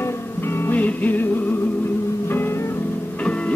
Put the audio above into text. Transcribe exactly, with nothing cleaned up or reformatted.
With you.